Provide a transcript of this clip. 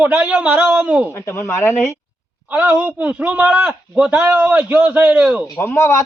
ઓઢાડ્યો મારા ઓમું. અને તમને માર્યા નહીં? અરે હું પૂંછડું મારા ગોધાયો હવે જો થઈ રહ્યો. ગામમાં વાત.